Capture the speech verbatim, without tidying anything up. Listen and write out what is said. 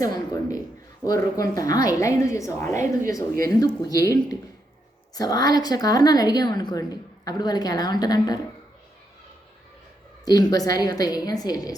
అనుకోండి, ఒర్రుకుంటా ఇలా ఎందుకు చేసావు, అలా ఎందుకు చేసావు, ఎందుకు, ఏంటి, సవా లక్ష కారణాలు అడిగామనుకోండి, అప్పుడు వాళ్ళకి ఎలా ఉంటుంది అంటారు? ఇంకోసారి యువత ఏం షేర్ చేస్తావు.